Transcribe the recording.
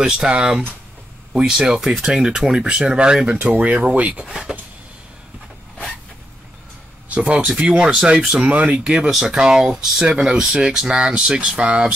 This time, we sell 15 to 20% of our inventory every week. So folks, if you want to save some money, give us a call, 706-965.